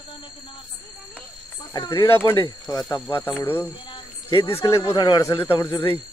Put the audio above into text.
అటు తిరిగి రాపండి. తమ్ముడు చేతి తీసుకెళ్ళలేకపోతున్నాడు వాడు అసలు. తమ్ముడు చూడ్రి.